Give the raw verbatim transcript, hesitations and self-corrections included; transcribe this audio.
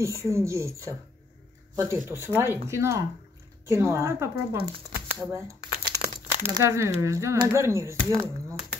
Пищу индейцев. Вот эту сварим. Киноа. Киноа. Ну, давай попробуем. Давай. На гарнир сделаем. На гарнир сделаем. Ну.